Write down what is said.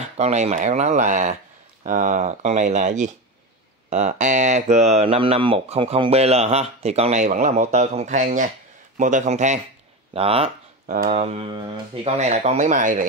Con này mã của nó là con này là cái gì? AG55100BL ha. Thì con này vẫn là motor không than nha, motor không than. Đó. Thì con này là con máy mài rẻ.